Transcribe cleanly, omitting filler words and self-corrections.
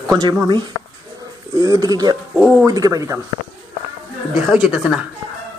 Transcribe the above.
কোন যাইমু আমি? এইদিকে গিয়া ওইদিকে বাইরিতাম, দেখাই যাইতেছে না।